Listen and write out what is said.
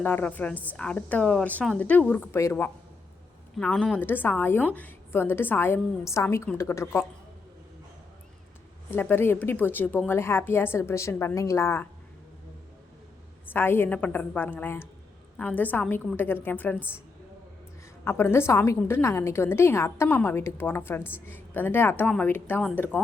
கொண்டாடுறோம் ஃப்ரெண்ட்ஸ். அடுத்த வருஷம் வந்துட்டு ஊருக்கு போயிடுவோம். நானும் வந்துட்டு சாயும் இப்போ வந்துட்டு சாயம் சாமி கும்பிட்டுக்கிட்டு இருக்கோம். எல்லா பேரும் எப்படி போச்சு பொங்கல்? ஹாப்பியாக செலிப்ரேஷன் பண்ணிங்களா? சாய் என்ன பண்ணுறேன்னு பாருங்களேன். நான் வந்து சாமி கும்பிட்டுக்கு இருக்கேன் ஃப்ரெண்ட்ஸ். அப்புறம் வந்து சாமி கும்பிட்டு நாங்கள் இன்றைக்கி வந்துட்டு எங்கள் அத்தை மாமா வீட்டுக்கு போனோம் ஃப்ரெண்ட்ஸ். இப்போ வந்துட்டு அத்தை மாமா வீட்டுக்கு தான் வந்திருக்கோம்.